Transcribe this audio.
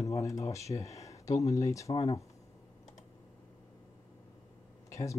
Won it last year. Dortmund Leeds final. Kazmi.